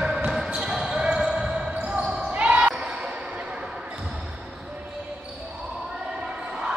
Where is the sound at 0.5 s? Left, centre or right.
Centre.